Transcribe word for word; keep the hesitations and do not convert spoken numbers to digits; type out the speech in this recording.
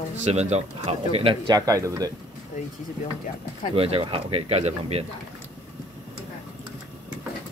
十分钟，好，OK，那加盖对不对？可以，其实不用加盖，不用加盖，好，OK，盖在旁边。